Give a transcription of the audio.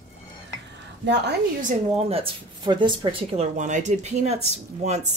Now I'm using walnuts for this particular one. I did peanuts once.